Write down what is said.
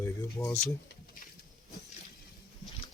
Вази.